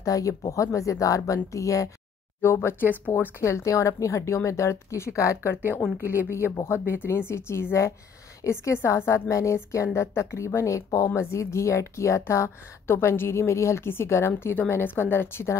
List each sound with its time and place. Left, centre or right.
0.0 s speech: left
2.4 s a woman's voice: left
3.3 s speech: left
6.3 s a woman's voice: left
8.4 s speech: left
8.8 s a woman's voice: left
9.3 s speech: left
9.9 s a woman's voice: left
11.1 s a woman's voice: left
13.4 s a woman's voice: left